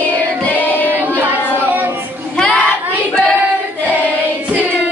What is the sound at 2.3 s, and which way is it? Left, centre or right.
Child singing, centre.